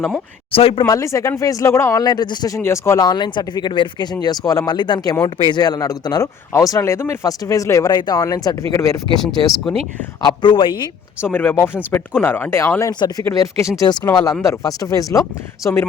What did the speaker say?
So ఇప్పుడు మళ్ళీ second ఫేజ్లో కూడా ఆన్లైన్ రిజిస్ట్రేషన్ చేసుకోవాలి, online certificate verification చేసుకోవాలి, మళ్ళీ దానికి అమౌంట్ పే చేయాలని అడుగుతున్నారు. అవసరం లేదు. మీరు ఫస్ట్ ఫేజ్లో ఎవరైతే online certificate verification చేసుకుని అప్రూవ్ అయ్యి, సో మీరు వెబ్ ఆప్షన్స్ పెట్టుకున్నారు అంటే, online certificate verification చేసుకున్న వాళ్ళందరూ ఫస్ట్ ఫేజ్లో, సో మీరు.